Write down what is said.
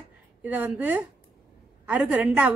இதை வந்து அருகு ரெண்டாக.